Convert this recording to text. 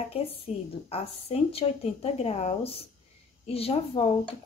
Aquecido a 180 graus e já volto.